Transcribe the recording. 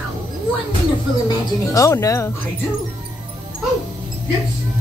Wonderful imagination. Oh no. I do. Oh, yes.